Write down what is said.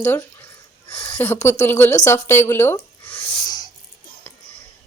পুতুলগুলো, soft টয়গুলো।